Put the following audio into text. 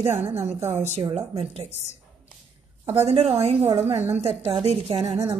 ഇതാണ് നമുക്ക് ആവശ്യമുള്ള മെട്രിക്സ്. അപ്പോൾ അതിന്റെ റോയും കോളും എണ്ണം തെറ്റാതെ ഇരിക്കാനാണ്.